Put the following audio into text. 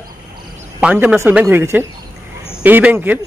Punjab national bank হয়ে গেছে। এই ব্যাংকের।